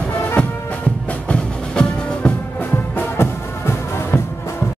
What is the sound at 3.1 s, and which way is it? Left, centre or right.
Music, left.